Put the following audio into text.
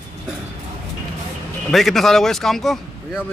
भाई कितने साल हो गए इस काम को? भैया।